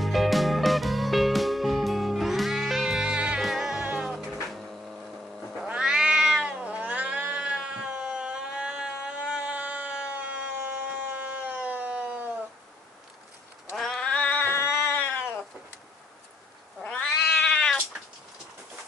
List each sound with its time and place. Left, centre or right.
0.0 s music: centre
4.2 s music: centre
5.5 s cat: centre
13.7 s cat: centre; by 15.4 s left
16.8 s cat: centre